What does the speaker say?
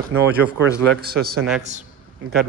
Technology, of course, Lexus NX got